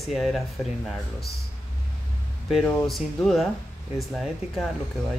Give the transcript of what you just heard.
Hacía era frenarlos. Pero sin duda es la ética lo que va a